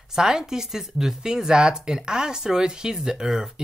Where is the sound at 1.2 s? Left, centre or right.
Centre.